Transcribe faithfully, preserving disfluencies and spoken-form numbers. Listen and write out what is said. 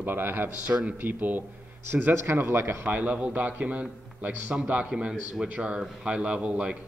About I have certain people, since that's kind of like a high level document, like some documents which are high level, like.